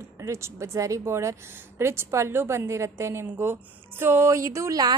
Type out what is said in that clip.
Rich zari border, rich pallu ಬಂದಿರುತ್ತೆ ನಿಮಗೂ. So ಇದು ಲಾಸ್ಟ್.